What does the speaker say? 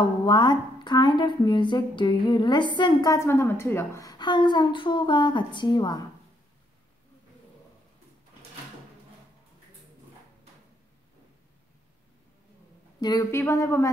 What kind of music do you listen? 까지만 하면 틀려. 항상 to가 같이 와. 그리고 B번 해보면.